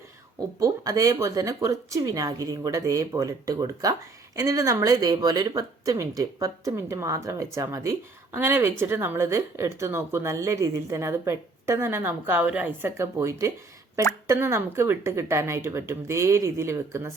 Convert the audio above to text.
ഉപ്പും അതേപോലെ തന്നെ കുറച്ച് വിനാഗിരിയും കൂടെ അതേപോലെ ഇട്ട് കൊടുക്കുക. എന്നിട്ട് നമ്മൾ ഇതേപോലെ ഒരു 10 മിനിറ്റ് മാത്രം വെച്ചാൽ മതി. അങ്ങനെ വെച്ചിട്ട് നമ്മളിത് എടുത്ത് നോക്കൂ. നല്ല രീതിയിൽ തന്നെ അത് പെട്ടെന്ന് തന്നെ നമുക്ക് ആ ഒരു ഐസൊക്കെ പോയിട്ട് പെട്ടെന്ന് നമുക്ക് വിട്ട് കിട്ടാനായിട്ട് പറ്റും ഇതേ രീതിയിൽ വെക്കുന്ന.